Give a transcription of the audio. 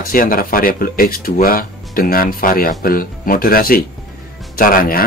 Antara variabel X2 dengan variabel moderasi. Caranya,